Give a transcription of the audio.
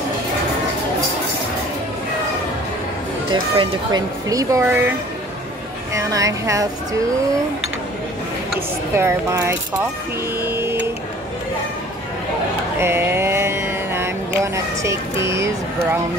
Different, different flavor. And I have to stir my coffee. And I'm gonna take this brown.